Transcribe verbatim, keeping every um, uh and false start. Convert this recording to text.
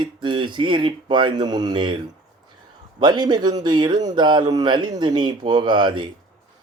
சீறிப்பாய்ந்து முன்னேறு. வலிமிகுந்து இருந்தாலும் நலிந்து நீ போகாதே.